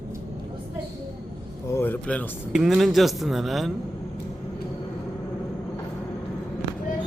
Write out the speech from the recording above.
ఓ aeroplane వస్తుంది, కింది నుంచి వస్తుందా?